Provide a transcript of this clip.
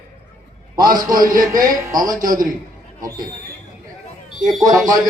Moscow विजेते. पवन Chaudhari, okay. 79. Sambhaji.